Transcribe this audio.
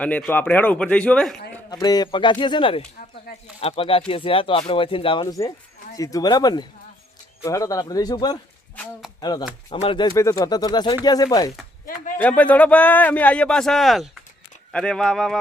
અને તો આપણે હેડો ઉપર જઈશું હવે. આપણે પગાથીએ છે ને? અરે, આ પગાથીએ છે. આ તો આપણે વહીથી જવાનું છે સીધું, બરાબર ને? તો હેડો તાર, આપણે જઈશું ઉપર. હેડો તાર. અમારા જયેશભાઈ તો તોડતા તોડતા સડી ગયા છે ભાઈ. એમ ભાઈ, દોડો ભાઈ, અમે આવીએ પાછળ. અરે વાહ વાહ વાહ.